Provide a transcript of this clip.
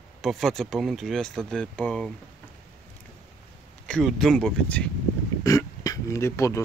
Pe fața pământului asta de pe Chiu Dâmboviței, de podul.